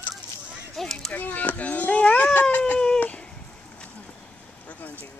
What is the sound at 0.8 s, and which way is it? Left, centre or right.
Children playing, centre.